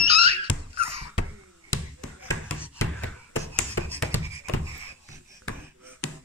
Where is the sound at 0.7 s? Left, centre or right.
Centre.